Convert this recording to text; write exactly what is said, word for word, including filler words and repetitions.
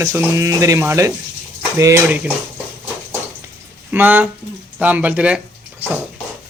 സുന്ദരി mall ദേ ഇവിടെ ഇരിക്കുന്നു. അമ്മാ, അമ്പലത്തിലെ പ്രസാദം.